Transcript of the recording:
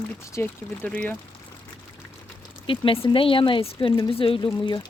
Bitecek gibi duruyor. Bitmesinden yanayız. Gönlümüz öyle umuyor.